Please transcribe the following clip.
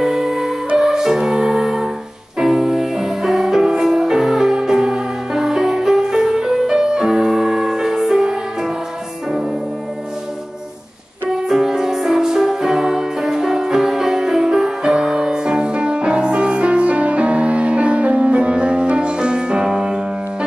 (no speech)